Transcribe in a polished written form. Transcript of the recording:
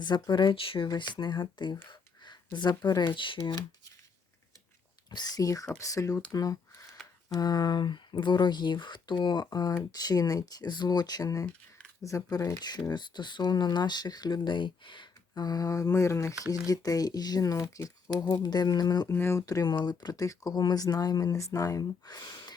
Заперечую весь негатив. Заперечую всіх абсолютно ворогів, хто чинить злочини, заперечую стосовно наших людей, мирних, і дітей, і жінок, і кого б де б не утримали, про тих, кого ми знаємо і не знаємо.